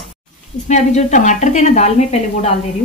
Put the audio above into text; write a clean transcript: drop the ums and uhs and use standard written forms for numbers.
इसमें अभी जो टमाटर थे ना दाल में, पहले वो डाल दे रही हूँ।